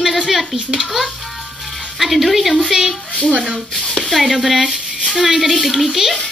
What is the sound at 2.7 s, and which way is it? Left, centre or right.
Speech, centre.